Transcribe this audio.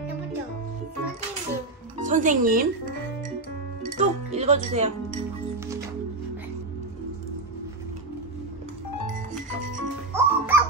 선생님. 선생님. 또 읽어주세요.